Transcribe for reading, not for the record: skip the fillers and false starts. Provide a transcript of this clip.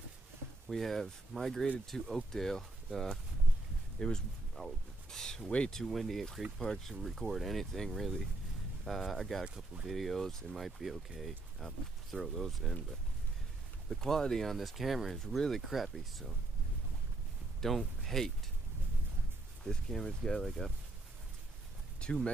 We have migrated to Oakdale. It was way too windy at Creek Park to record anything really. I got a couple videos. It might be okay. I'll throw those in, but the quality on this camera is really crappy, so don't hate. This camera's got like a 2